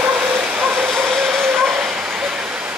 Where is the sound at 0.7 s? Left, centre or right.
Right.